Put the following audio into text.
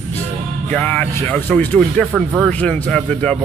Gotcha. So he's doing different versions of the double.